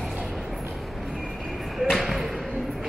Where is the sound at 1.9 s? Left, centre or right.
Centre.